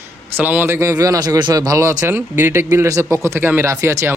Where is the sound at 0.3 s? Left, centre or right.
Right.